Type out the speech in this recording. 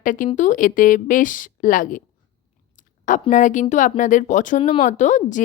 কিন্তু এতে বেশ লাগে। আপনারা কিন্তু আপনাদের পছন্দ মতো যে